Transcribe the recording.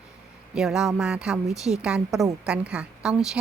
เดี๋ยวเรามาทำวิธีการปลูกกันค่ะ ต้องแช่